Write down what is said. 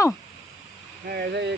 ऐसे।